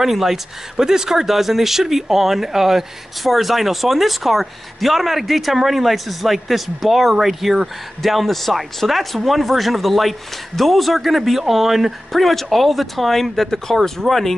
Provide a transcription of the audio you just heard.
Running lights, but this car does, and they should be on as far as I know. So on this car, the automatic daytime running lights is like this bar right here down the side. So that's one version of the light. Those are going to be on pretty much all the time that the car is running.